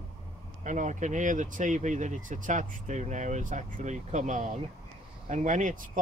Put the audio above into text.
And I can hear the TV that it's attached to now has actually come on. And when it's